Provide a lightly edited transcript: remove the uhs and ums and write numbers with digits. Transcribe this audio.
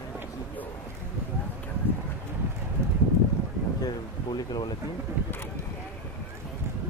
Que publique el boletín.